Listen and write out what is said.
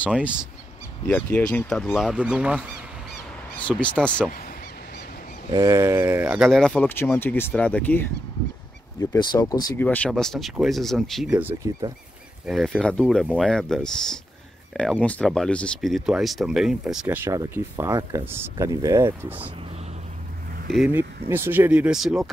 E aqui a gente tá do lado de uma subestação. A galera falou que tinha uma antiga estrada aqui e o pessoal conseguiu achar bastante coisas antigas aqui, tá? Ferradura, moedas, alguns trabalhos espirituais também, parece que acharam aqui facas, canivetes. E me sugeriram esse local.